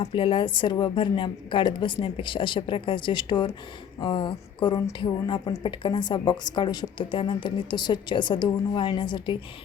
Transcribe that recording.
आपल्याला सर्व भरण्या काढत बसण्यापेक्षा अशा प्रकारचे स्टोअर करून ठेवून आपण पटकन असा बॉक्स काढू शकतो. त्यानंतर मी तो स्वच्छ असा धुवून वाळण्यासाठी.